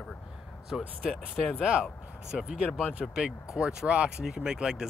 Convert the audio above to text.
So it stands out. So if you get a bunch of big quartz rocks and you can make like